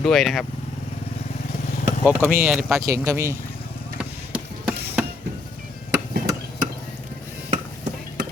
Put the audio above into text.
ด้วยนะครับ กบก็มีอันนี้ปลาเข็งก็มี